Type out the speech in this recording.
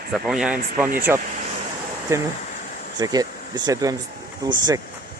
Zapomniałem wspomnieć o tym, że kiedy szedłem wzdłuż rzeki.